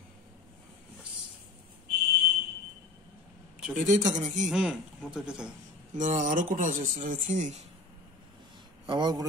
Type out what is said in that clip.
এটাই থাকে নাকি? হুম, তো এটাই থাকে। না, আরো কোটা আছে, সেটা দেখিনি। আবার ঘুরে।